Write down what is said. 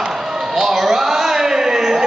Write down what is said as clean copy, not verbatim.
Alright!